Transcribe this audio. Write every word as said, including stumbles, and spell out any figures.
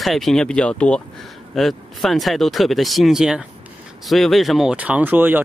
菜品也比较多，呃，饭菜都特别的新鲜。所以为什么我常说要？